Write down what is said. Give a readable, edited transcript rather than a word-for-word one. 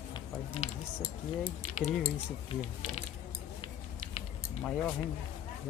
Rapaz, isso aqui é incrível, isso aqui, rapaz. O maior.